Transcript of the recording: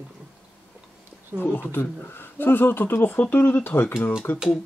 ホテル。それさ、例えばホテルで待機なら結構。